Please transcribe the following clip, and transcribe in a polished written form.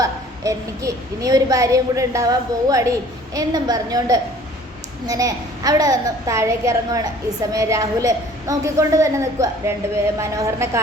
എനിക്ക് ഇനിയൊരു ഭാര്യയും കൂടെ ഉണ്ടാവാൻ പോവുകയാടി എന്നും പറഞ്ഞുകൊണ്ട് അങ്ങനെ അവിടെ നിന്ന് താഴേക്ക് ഇറങ്ങുവാണ്. ഈ സമയം രാഹുൽ നോക്കിക്കൊണ്ട് തന്നെ നിൽക്കുക. രണ്ടുപേരെ മനോഹറിനെ.